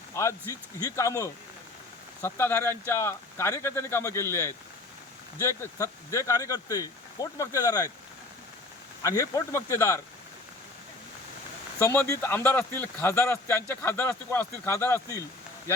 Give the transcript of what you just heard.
आज ही कामं सत्ताधाऱ्यांच्या कार्यकर्त्यांनी कामं केलेली आहेत. जे कार्यकर्ते पोटमक्तेदार आहेत आणि हे पोटमक्तेदार संबंधित आमदार असतील, खासदार असतील, त्यांचे खासदार असतील, कोण असतील, खासदार असतील.